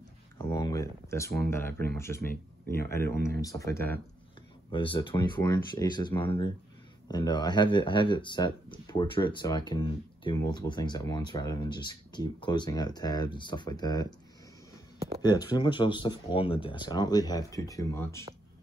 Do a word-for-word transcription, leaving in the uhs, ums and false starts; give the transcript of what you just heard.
Along with this one that I pretty much just make, you know, edit on there and stuff like that. But this is a twenty-four inch ASUS monitor, and uh, I have it I have it set portrait so I can do multiple things at once rather than just keep closing out tabs and stuff like that. But yeah, it's pretty much all the stuff on the desk. I don't really have too too much.